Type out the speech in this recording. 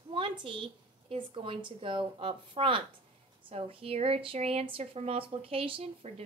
20 is going to go up front. So here it's your answer for multiplication. For